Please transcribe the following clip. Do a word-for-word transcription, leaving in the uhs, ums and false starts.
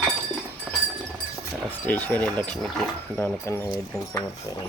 అష్టైశ్వర్య లక్ష్మికి దానికన్నా నైవేద్యం సమర్పయామి.